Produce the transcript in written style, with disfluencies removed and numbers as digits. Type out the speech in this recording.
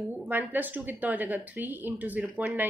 1 plus 2 कितना हो जाएगा? 3 into 0.9।